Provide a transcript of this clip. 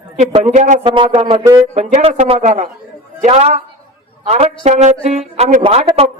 की बंजारा समाजामध्ये, बंजारा समाजाला ज्या आरक्षणाची आम्ही वाट बघतो.